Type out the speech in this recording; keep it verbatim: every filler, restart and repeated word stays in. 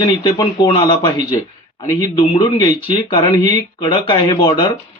इथे पण कोण आला पाहिजे आणि ही दुमडून घ्यायची, कारण ही कडक आहे बॉर्डर.